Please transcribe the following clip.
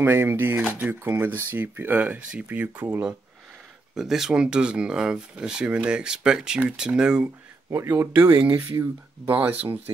AMDs do come with a CPU cooler, but this one doesn't. I'm assuming they expect you to know what you're doing if you buy something.